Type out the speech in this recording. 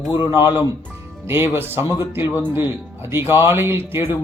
ஒவ்வொரு நாளும் தேவ சமூகத்தில் வந்து அதிகாலையில் தேடும்.